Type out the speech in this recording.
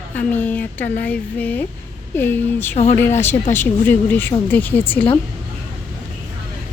আমি একটা লাইভে এই শহরের আশেপাশে ঘুরে ঘুরে সব দেখিয়েছিলাম।